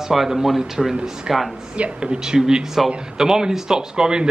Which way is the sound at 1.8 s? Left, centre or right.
Right.